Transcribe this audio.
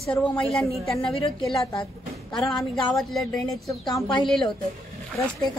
सर्व महिलांनी त्यांना विरोध केला होता, कारण आम्ही गावातल्या ड्रेनेजचं काम पाहिलेलं होतं, रस्ते.